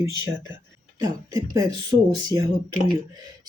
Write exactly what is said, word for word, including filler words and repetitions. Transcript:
Дівчата. Так, тепер соус я готую.